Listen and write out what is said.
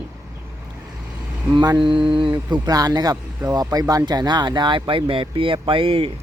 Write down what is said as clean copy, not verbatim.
มันพลุกพล่านนะครับเพราะว่าไปบ้านชายนาได้ไปแม่เปียไป